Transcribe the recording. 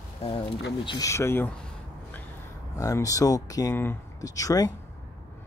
And let me just show you. I'm soaking the tray.